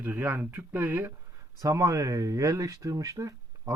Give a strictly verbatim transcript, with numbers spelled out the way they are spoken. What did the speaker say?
Yani Türkleri Samarya'ya yerleştirmişler.